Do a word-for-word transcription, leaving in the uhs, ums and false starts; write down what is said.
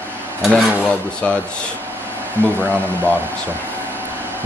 And then we'll weld the sides, move around on the bottom. So.